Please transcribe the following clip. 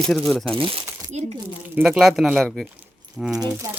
இருக்குதுல்ல சாமி? இருக்குங்க. இந்த கிளாத் நல்லா இருக்கு.